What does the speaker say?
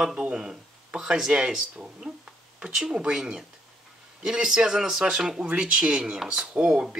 По дому, по хозяйству. Ну, почему бы и нет? Или связано с вашим увлечением, с хобби.